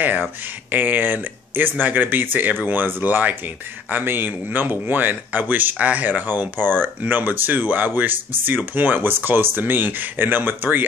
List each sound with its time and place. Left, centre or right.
0.7 s speech: right